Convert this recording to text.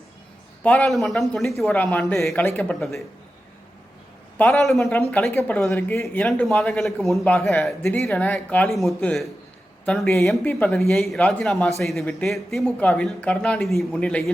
பாராளுமன்றம் 91ஆம் ஆண்டு கலைக்கப்பட்டது. பாராளுமன்றம் கலைக்கப்படுவதற்கு 2 மாதங்களுக்கு முன்பாக திடீரென காளிமுத்து தன்னுடைய எம்பி பதவியை ராஜினாமா செய்துவிட்டு திமுகவில் கருணாநிதி முன்னிலையில்.